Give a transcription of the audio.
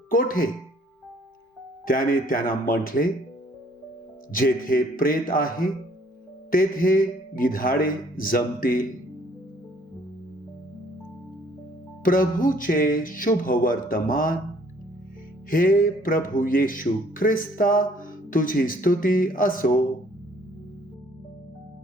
कोठे? त्याने त्यांना म्हटले, जेथे प्रेत आहे तेथे गिधाडे जमतील. प्रभूचे शुभवर्तमान. हे प्रभू येशू ख्रिस्ता, तुझी स्तुती असो.